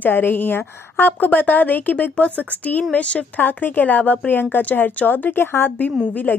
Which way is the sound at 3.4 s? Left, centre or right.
Left.